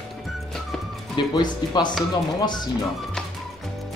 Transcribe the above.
Depois ir passando a mão assim, ó.